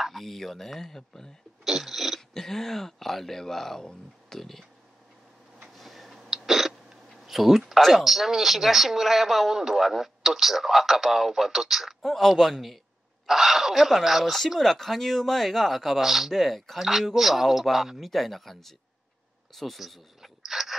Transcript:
いいよね、やっぱね。あれは本当に。そう、うっちゃん。あれ、ちなみに東村山温度はどっちなの？赤番、青番、どっちなの？うん、青番に。やっぱね、志村加入前が赤番で、加入後が青番みたいな感じ。そうそうそうそう。